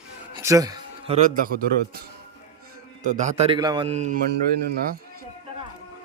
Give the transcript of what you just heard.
चल, रथ दाखवतो रथ. तर 10 तारीखला मंडळीनं ना.